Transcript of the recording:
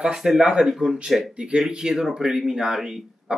Affastellata di concetti che richiedono preliminari.